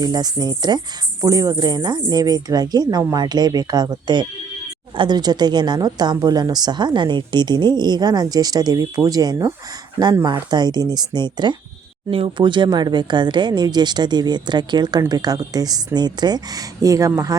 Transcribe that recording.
ಇಲ್ಲ ಸ್ನೇಹಿತರೆ, ಪುಳಿಯೋಗರೆನ ನೈವೇದ್ಯವಾಗಿ ನಾವು ಮಾಡಲೇಬೇಕಾಗುತ್ತೆ. ಅದ್ರ ಜೊತೆಗೆ ನಾನು ತಾಂಬೂಲನೂ ಸಹ ನಾನು ಇಟ್ಟಿದ್ದೀನಿ. ಈಗ ನಾನು ಜ್ಯೇಷ್ಠಾದೇವಿ ಪೂಜೆಯನ್ನು ನಾನು ಮಾಡ್ತಾಯಿದ್ದೀನಿ ಸ್ನೇಹಿತರೆ. ನೀವು ಪೂಜೆ ಮಾಡಬೇಕಾದ್ರೆ ನೀವು ಜ್ಯೇಷ್ಠಾದೇವಿ ಹತ್ರ ಕೇಳ್ಕೊಳ್ಬೇಕಾಗುತ್ತೆ ಸ್ನೇಹಿತರೆ. ಈಗ ಮಹಾ.